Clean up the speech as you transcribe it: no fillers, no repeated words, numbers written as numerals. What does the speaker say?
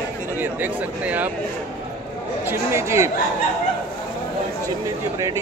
और ये देख सकते हैं आप chimney jeep ready.